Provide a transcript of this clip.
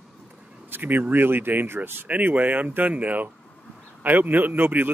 It's going to be really dangerous. Anyway, I'm done now. I hope nobody